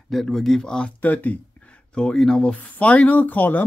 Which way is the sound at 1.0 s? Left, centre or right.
Left.